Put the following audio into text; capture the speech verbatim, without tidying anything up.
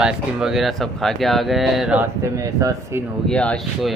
Ice cream वगैरह सब खा के आ गए। रास्ते में ऐसा सीन हो गया आज तो।